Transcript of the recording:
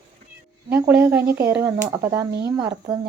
പിന്നെ കുളിയൊക്കെ കഴിഞ്ഞ് കയറി വന്നു. അപ്പോൾ അതാ മീൻ വറുത്തതും.